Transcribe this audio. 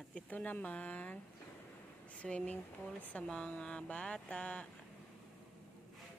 At ito naman, swimming pool sa mga bata.